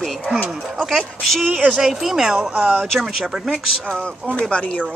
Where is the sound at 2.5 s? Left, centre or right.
Right.